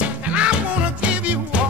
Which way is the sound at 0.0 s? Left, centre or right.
Right.